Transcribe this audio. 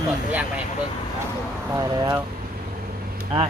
ถอดตัวอย่างไปให้เขาเบิ่ง ได้แล้ว